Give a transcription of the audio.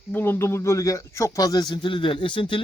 Bulunduğumuz bölge çok fazla esintili değil. Esintili.